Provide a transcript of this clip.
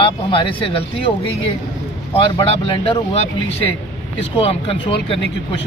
आप हमारे से गलती हो गई है और बड़ा ब्लंडर हुआ पुलिस से, इसको हम कंसोल करने की कोशिश।